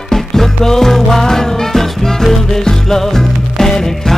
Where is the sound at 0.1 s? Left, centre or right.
Centre.